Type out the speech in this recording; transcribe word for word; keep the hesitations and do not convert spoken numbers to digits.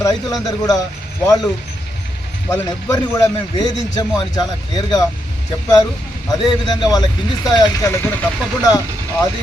రైతులందరూ కూడా వాళ్ళు వాళ్ళని ఎవ్వరిని కూడా మేము వేధించము అని చాలా క్లియర్గా చెప్పారు. అదేవిధంగా వాళ్ళ కింది స్థాయి అధికారులకు కూడా తప్పకుండా అది.